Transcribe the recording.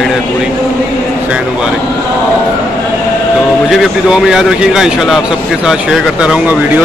है पूरी सैन मुबारक। तो मुझे भी अपनी दुआ में याद रखिएगा, इंशाल्लाह आप सबके साथ शेयर करता रहूँगा वीडियो।